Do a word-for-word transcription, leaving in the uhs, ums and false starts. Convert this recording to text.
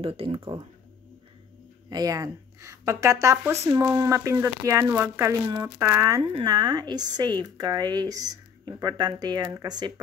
Pindutin ko. Ayan. Pagkatapos mong mapindot yan, huwag kalimutan na i-save, guys. Importante yan kasi.